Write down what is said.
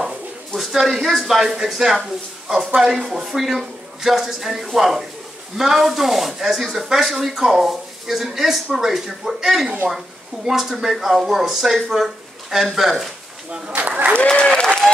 Will study his life example of fighting for freedom, justice, and equality. Mel Dorn, as he's affectionately called, is an inspiration for anyone who wants to make our world safer and better.